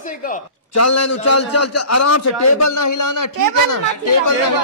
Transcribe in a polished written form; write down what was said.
चल नैनू चल चल चल, आराम से, टेबल ना हिलाना, ठीक है ना? टेबल ना।